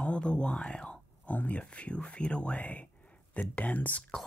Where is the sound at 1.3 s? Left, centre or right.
Left.